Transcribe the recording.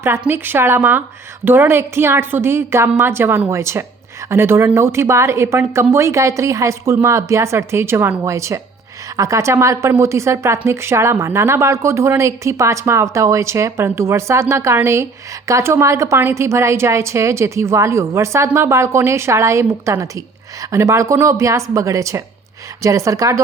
પ્રાથમિક શાળામાં ધોરણ 1થી 8 સુધી ગામમાં જવાનું હોય છે અને ધોરણ 9થી 12 એ પણ કંબોઈ ગાયત્રી હાઈસ્કૂલમાં અભ્યાસ અર્થે જવાનું હોય છે. આ કાચા માર્ગ પર મોતીસર પ્રાથમિક શાળામાં નાના બાળકો ધોરણ 1થી 5માં આવતા હોય છે, પરંતુ વરસાદના કારણે કાચો માર્ગ પાણીથી ભરાઈ જાય છે, જેથી વાલીઓ વરસાદમાં બાળકોને શાળાએ મૂકતા નથી અને બાળકોનો અભ્યાસ બગડે છે. જ્યારે સરકાર